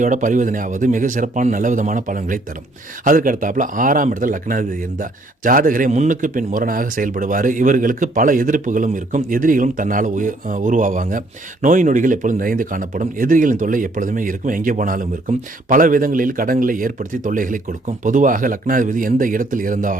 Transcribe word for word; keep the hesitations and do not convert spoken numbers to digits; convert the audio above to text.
பரிவர்த்தனை ஆவது மிக சிறப்பான நல்ல விதமான பலன்களை தரும். அதற்கு அடுத்தாப்புல ஆறாம் இடத்துல லக்னாதிபதி இருந்தால் ஜாதகரே முன்னுக்கு பின் முரணாக செயல்படுவார். இவர்களுக்கு பல எதிர்ப்புகளும் இருக்கும். எதிரிகளும் தன்னால் உருவாவாங்க. நோய் நொடிகள் எப்பொழுதும் நிறைந்து காணப்படும். எதிரிகளின் தொல்லை எப்பொழுதுமே இருக்கும். எங்கே போனாலும் இருக்கும். பல விதங்களில் கடன்களை ஏற்படுத்தி தொல்லைகளை கொடுக்கும். பொதுவாக லக்னாதிபதி எந்த இடத்தில் இருந்தாலும்.